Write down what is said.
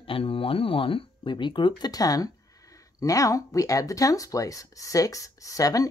And 1, 1. We regroup the 10. Now we add the tens place. 6, 7,